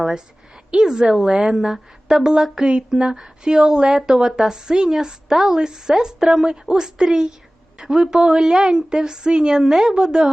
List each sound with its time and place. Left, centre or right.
0.9 s a woman's voice: centre